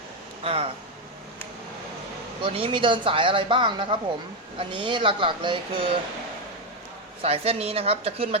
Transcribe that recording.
ตัวนี้มีเดินสายอะไรบ้างนะครับผม อันนี้หลักๆเลยคือ สายเส้นนี้นะครับ จะขึ้นมา